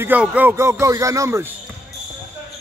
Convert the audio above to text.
You go, go, go, go. You got numbers.